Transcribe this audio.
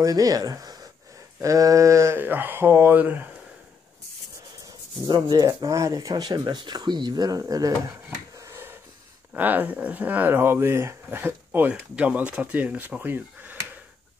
Vi mer? Jag har... Undrar om det är... Nej, det kanske är mest skivor eller... Här har vi... Oj, gammal tatueringsmaskin.